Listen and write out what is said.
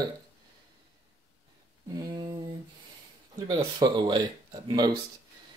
Probably about a foot away at most.